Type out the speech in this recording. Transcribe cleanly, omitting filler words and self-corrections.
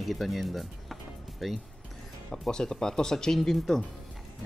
Makikita nyo yun doon. Okay. Tapos ito pa. Ito sa chain din to.